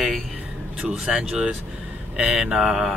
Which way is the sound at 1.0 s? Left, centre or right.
Centre.